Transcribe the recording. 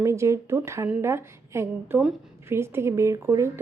আমি যেহেতু ঠান্ডা একদম ফ্রিজ থেকে বের করে।